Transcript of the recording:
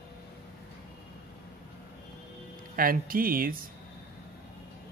And T is